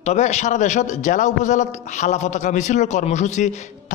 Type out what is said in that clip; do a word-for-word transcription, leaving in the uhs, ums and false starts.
তবে সারা দেশত জেলা উপজেলাত হালা পতাকা মিছিলের কর্মসূচি।